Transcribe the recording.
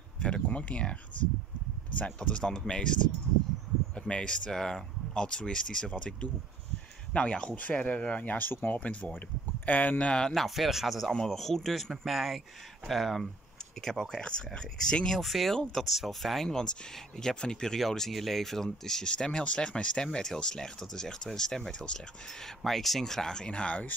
Verder kom ik niet echt. Dat is dan het meest altruïstische wat ik doe. Nou ja, goed, verder, ja, zoek maar op in het woordenboek. En nou, verder gaat het allemaal wel goed dus met mij. Ik heb ook echt, ik zing heel veel. Dat is wel fijn, want je hebt van die periodes in je leven, dan is je stem heel slecht. Mijn stem werd heel slecht. Dat is echt, mijn stem werd heel slecht. Maar ik zing graag in huis.